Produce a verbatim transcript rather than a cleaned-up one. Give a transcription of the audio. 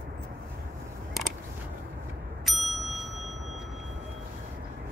(no speech)